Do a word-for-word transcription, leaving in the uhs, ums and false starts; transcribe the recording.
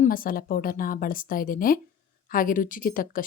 ಮಸಾಲ ಪೌಡರ್ನ ಬಳಸ್ತಾ ಇದ್ದೇನೆ. ಹಾಗೆ ರುಚಿಗೆ ತಕ್ಕಷ್ಟು.